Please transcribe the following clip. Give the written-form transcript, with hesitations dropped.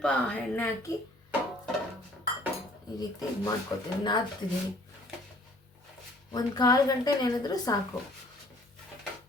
ಎಣ್ಣೆ ಹಾಕಿ ಈ ರೀತಿ ಇದು ಮಾಡ್ಕೋತೀನಿ, ನಾದ್ತಿದ್ದೀನಿ. ಒಂದು ಕಾಲು ಗಂಟೆ ನೆನೆದ್ರೂ ಸಾಕು.